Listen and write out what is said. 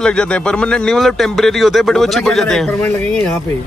लग जाते हैं, परमानेंट नहीं मतलब टेम्परेरी होते हैं, बट वो चिपक जाते हैं। परमानेंट लगेंगे यहाँ पे।